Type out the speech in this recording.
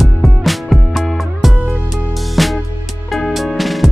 (no speech)